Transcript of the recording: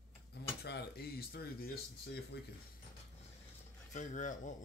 I'm gonna try to ease through this and see if we can figure out what